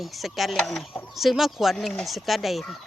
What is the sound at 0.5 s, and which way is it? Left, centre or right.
Speech, centre.